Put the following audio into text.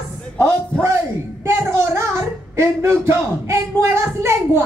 Of praying de orar in new tongues. En nuevas lenguas.